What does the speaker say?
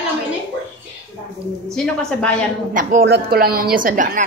Sino ka sa bayan mo? Napulot ko lang yan sa daanan.